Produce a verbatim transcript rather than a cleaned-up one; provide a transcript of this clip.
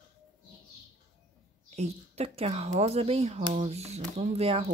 Eita, que a rosa é bem rosa. Vamos ver a rosa.